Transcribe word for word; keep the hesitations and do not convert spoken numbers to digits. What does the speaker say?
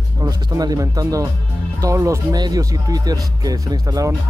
Con los que están alimentando todos los medios y twitters que se le instalaron.